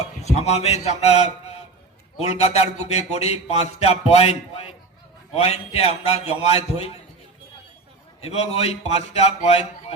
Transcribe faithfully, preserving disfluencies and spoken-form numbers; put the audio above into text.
সমাবেশ আমরা কলকাতার বুকে করি। পাঁচটা পয়েন্ট পয়েন্টে আমরা জমায়েত হই এবং ওই পাঁচটা পয়েন্ট।